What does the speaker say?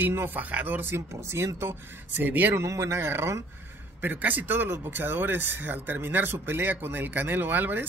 Fajador 100%, se dieron un buen agarrón, pero casi todos los boxeadores al terminar su pelea con el Canelo Álvarez.